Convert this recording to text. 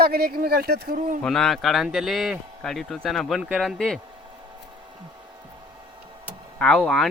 लागेल एकमेकाला टच करून. हो ना, काढा न त्याले. काडी टोचाना बंद करा न ते. आहो.